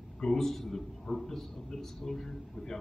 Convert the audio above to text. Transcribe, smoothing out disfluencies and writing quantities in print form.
Goes to the purpose of the disclosure without.